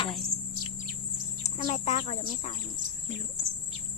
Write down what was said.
ได้ ทำไมตาเขาจะไม่สั่ง ไม่รู้